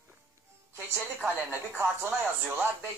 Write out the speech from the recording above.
Keçeli kalemle bir kartona yazıyorlar.